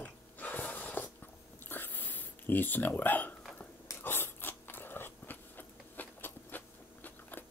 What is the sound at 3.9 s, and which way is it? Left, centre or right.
Biting, left.